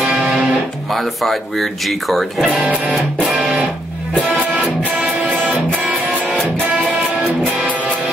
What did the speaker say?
Modified weird G chord.